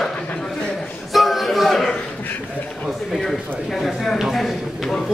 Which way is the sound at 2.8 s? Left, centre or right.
Centre.